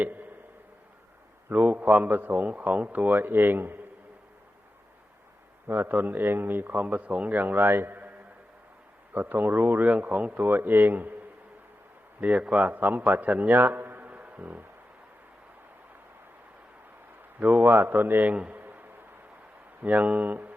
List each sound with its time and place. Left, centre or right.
0.0 s a sound: right
1.5 s a man's voice: right
5.6 s speech: right
9.1 s speech: right
12.2 s a man's voice: right
14.1 s music: right
17.4 s speech: right
18.3 s speech: centre
18.6 s a sound: right
19.8 s a man's voice: right